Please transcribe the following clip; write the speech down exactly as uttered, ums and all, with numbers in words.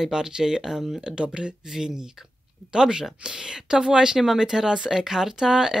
Najbardziej um, dobry wynik. Dobrze, to właśnie mamy teraz karta.